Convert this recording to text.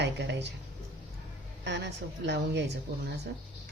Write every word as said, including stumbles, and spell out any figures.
करायच्या. छान असं लावून घ्यायचं पूर्ण असं.